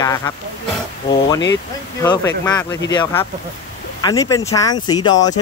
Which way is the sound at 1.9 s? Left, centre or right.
Centre.